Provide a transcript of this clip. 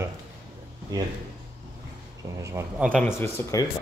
Jeden. Żołnierz. A tam jest wysoka kajuta.